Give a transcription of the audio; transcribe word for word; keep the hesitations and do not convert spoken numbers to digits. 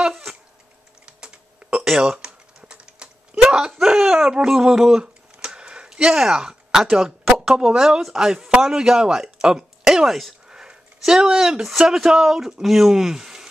Not fair. Yeah, after a couple of hours, I finally got away. Um, anyways, see you in episode noon.